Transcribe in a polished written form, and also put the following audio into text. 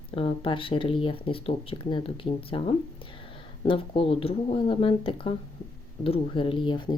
Перший рельєфний стовпчик не до кінця, навколо другого елементика другий рельєфний.